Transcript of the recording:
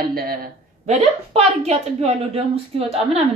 በደንብ አድርጌ አጥቤዋለሁ ደሙ እስኪወጣ ምናምን።